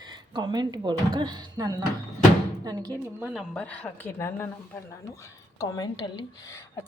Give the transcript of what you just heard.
Comment ಮೂಲಕ ನನಗೆ ನಿಮ್ಮ ನಂಬರ್ ಹಾಕಿ. ನನ್ನ ನಂಬರ್ ನಾನು ಕಾಮೆಂಟಲ್ಲಿ.